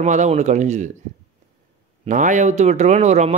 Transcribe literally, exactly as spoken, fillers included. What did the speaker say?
தான் ஒன்று கழிஞ்சுது. நாய் அவுத்து விட்டுருவேன்னு ஒரு அம்மா.